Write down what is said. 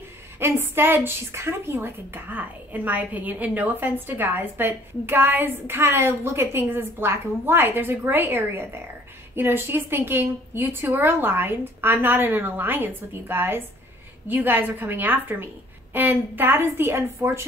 Instead, she's kind of being like a guy, in my opinion, and no offense to guys, but guys kind of look at things as black and white. There's a gray area there. You know, she's thinking, you two are aligned. I'm not in an alliance with you guys. You guys are coming after me. And that is the unfortunate